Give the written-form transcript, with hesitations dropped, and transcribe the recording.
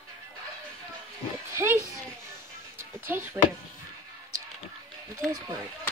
It tastes weird. It tastes weird.